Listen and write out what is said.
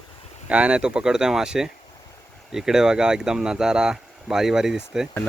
काय नाही, तो पकडतोय मासे. इकडे बघा, एकदम नजारा भारी भारी दिसतोय.